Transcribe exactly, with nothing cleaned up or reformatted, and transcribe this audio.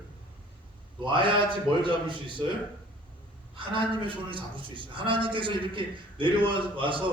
놔야지 뭘 잡을 수 있어요? 하나님의 손을 잡을 수 있어요. 하나님께서 이렇게 내려와서.